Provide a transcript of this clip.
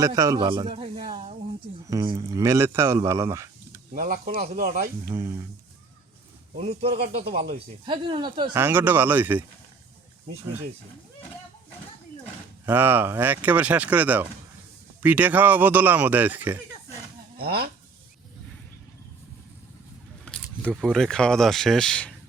চাউল ভালো না। মেলে চাউল ভালো না। মেলাক্ষণ আসলে ওটাই। অনুত্তর কাঠটা তো ভালো হয়েছে। আঙ্গুরটা ভালো হয়েছে। মিশমিশ হয়েছে। হ্যাঁ, একেবারে শেষ করে দাও। পিঠে খাওয়া বদলার মধ্যে আজকে। হ্যাঁ। দুপুরে খাওয়া দাওয়া শেষ।